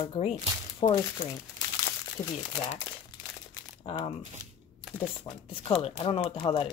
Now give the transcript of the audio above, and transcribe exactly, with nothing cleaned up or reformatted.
Green, forest green, to be exact. Um, this one, this color. I don't know what the hell that is.